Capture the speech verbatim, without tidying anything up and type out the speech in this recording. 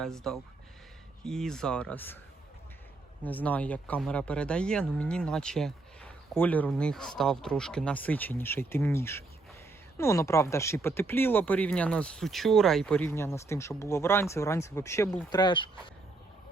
Здав. І зараз. Не знаю, як камера передає, але мені наче колір у них став трошки насиченіший, темніший. Ну, воно, правда ж, і потепліло порівняно з учора, і порівняно з тим, що було вранці. Вранці взагалі був треш.